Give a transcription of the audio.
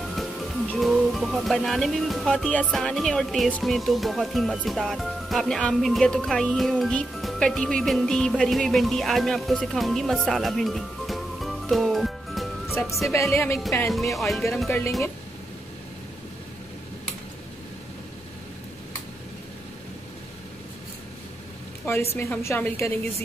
जो बहुत बनाने में भी बहुत ही आसान है और टेस्ट में तो बहुत ही मज़ेदार। आपने आम भिंडियाँ तो खाई ही होंगी, कटी हुई भिंडी, भरी हुई भिंडी। आज मैं आपको सिखाऊंगी मसाला भिंडी। तो सबसे पहले हम एक पैन में ऑयल गरम कर लेंगे। और इसमें हम शामिल करेंगे।